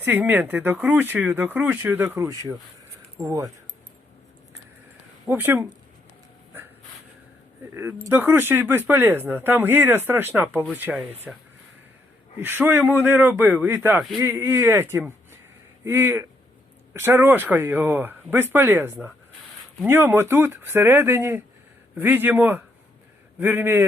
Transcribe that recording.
Сегменти докручую, докручую, докручую. Вот. В общем, докручивать бесполезно. Там гиря страшна получается. І що йому не робив, і так, і этим, і шарошкою його, бесполезно. В ньому тут, всередині, видимо, вернее,